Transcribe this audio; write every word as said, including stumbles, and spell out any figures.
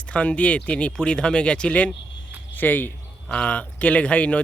স্থান দিয়ে তিনি পুরীধামে গেছিলেন, সেই কেলেঘাই নদী।